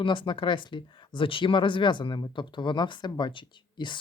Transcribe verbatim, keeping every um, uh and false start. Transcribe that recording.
У нас на креслі з очима розв'язаними, тобто вона все бачить. І.